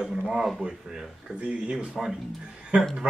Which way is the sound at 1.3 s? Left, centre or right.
Right.